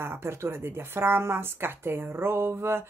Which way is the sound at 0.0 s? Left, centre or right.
Right.